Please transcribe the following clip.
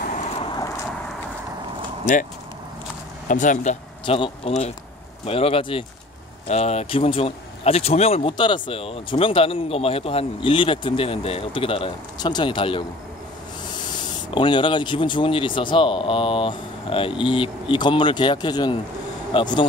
네, 감사합니다. 저는 오늘 뭐 여러 가지 기분 좋은, 아직 조명을 못 달았어요. 조명 다는 것만 해도 한 1, 200 든다는데 어떻게 달아요? 천천히 달려고. 오늘 여러 가지 기분 좋은 일이 있어서 이 건물을 계약해준 부동산.